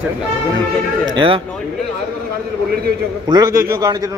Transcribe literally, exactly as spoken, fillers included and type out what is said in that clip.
ഏതാ പുള്ളിയോട് ചോദിച്ചു കാണിച്ചിട്ടുണ്ട്.